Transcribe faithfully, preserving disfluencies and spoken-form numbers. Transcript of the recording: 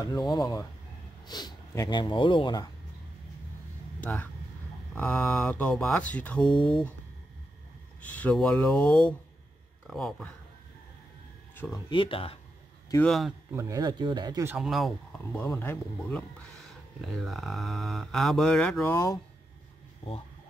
Luôn á mọi người, ngạt ngàn mũi luôn rồi nè. Nè, à, Topaz Thu Swallow, cá bột nè, số lượng ít à, chưa, mình nghĩ là chưa đẻ chưa xong đâu, hôm bữa mình thấy bụng bự lắm. Đây là a bê Retro. Ủa?